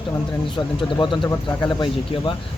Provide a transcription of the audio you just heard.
मंत्र्यांनी सुद्धा त्यांच्या दबावतंत्र टाकायला पाहिजे की बाबा.